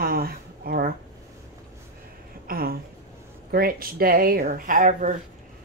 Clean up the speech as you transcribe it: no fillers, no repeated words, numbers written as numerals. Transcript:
Or Grinch Day, or however.